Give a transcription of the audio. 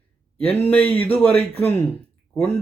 என்னை இதுவரைக்கும் கொண்டு.